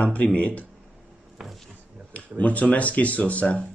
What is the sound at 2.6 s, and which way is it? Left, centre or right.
Speech, left.